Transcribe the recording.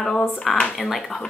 In like a